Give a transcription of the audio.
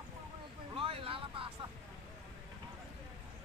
Loy, lalabas.